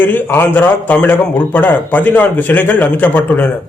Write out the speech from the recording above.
ஆந்திரா, தமிழகம் உள்பட 14 சிலைகள் அமைக்கப்பட்டுள்ளன.